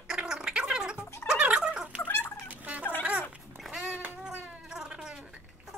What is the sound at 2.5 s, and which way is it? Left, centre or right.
Fowl, right.